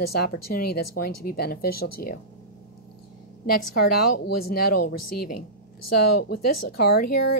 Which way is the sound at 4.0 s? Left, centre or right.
Left.